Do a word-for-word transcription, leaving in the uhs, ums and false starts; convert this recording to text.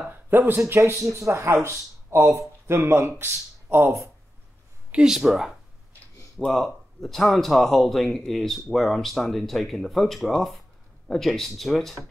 That was adjacent to the house of the monks of Guisborough. Well, the Talentire holding is where I'm standing taking the photograph, adjacent to it.